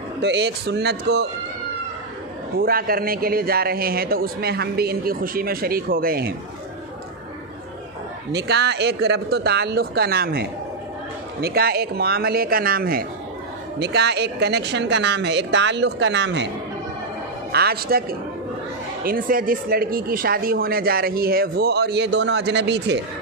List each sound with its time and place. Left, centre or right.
0.2 s speech: right
2.6 s speech: right
8.3 s speech: right
17.5 s speech: right
19.0 s speech: right